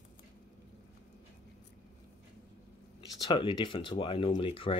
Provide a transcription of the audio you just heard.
It's totally different to what I normally create.